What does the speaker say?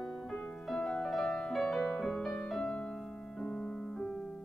(no speech)